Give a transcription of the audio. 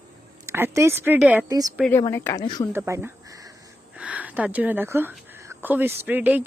এত স্পিডে, এত স্পিডে, মানে কানে শুনতে পায় না, তার জন্য দেখো খুব স্পিডেই।